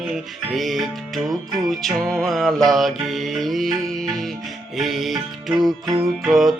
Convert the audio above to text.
একটুকু ছোঁয়া লাগে, একটুকু।